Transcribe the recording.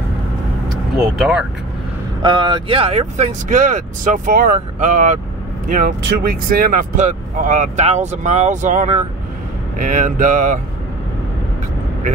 A little dark. Yeah, everything's good so far. You know, 2 weeks in, I've put 1,000 miles on her, and